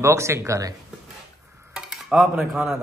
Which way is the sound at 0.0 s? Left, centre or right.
Centre.